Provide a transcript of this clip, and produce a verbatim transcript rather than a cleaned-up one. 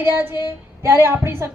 રહ્યા છે ત્યારે આપણી.